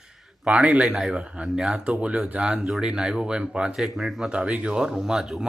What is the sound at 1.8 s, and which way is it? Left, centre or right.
A man's voice, right.